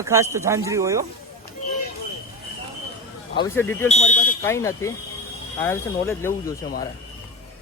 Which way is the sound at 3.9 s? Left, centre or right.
Left.